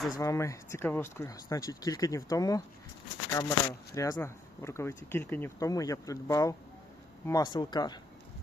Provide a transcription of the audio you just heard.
З вами цікавосткою. Значить, кілька днів тому, камера грязна в рукавиці, кілька днів тому я придбав Muscle Car.